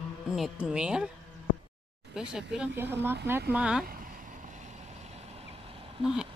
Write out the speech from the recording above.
Niet meer. Deze filmpje gemaakt net, maar nog.